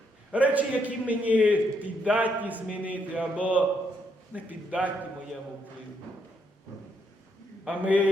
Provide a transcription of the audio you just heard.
Речі, які мені піддатні змінити або не піддатні моєму впливу. А ми